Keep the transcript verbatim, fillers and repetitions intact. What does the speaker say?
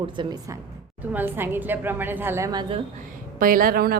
पुढचं मी सांगते. तुम्हाला सांगितल्याप्रमाणे झालं आहे माझं पहिला राऊंड.